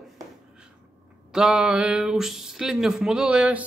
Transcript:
Да, уште следниот модел е.